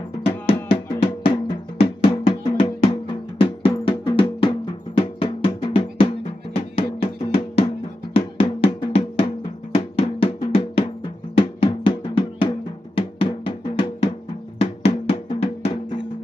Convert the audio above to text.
(no speech)